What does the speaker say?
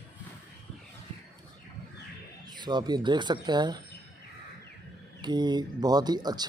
सो आप ये देख सकते हैं कि बहुत ही अच्छे।